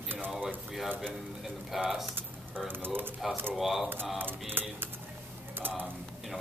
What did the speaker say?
Like we have been in the past, or in the past little while, be